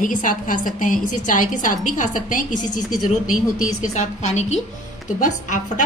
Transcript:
के साथ खा सकते हैं, इसे चाय के साथ भी खा सकते हैं, किसी चीज़ की ज़रूरत नहीं होती इसके साथ खाने की। तो बस आप फटाफट।